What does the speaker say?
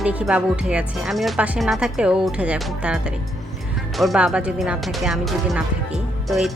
দেখি বাবু উঠে গেছে। আমি ওর পাশে না থাকলে ও উঠে যায় খুব তাড়াতাড়ি। ওর বাবা যদি না থাকে, আমি যদি না থাকি। তো এই।